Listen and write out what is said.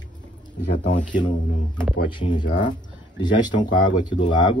Já estão aqui no potinho já. Eles já estão com a água aqui do lago.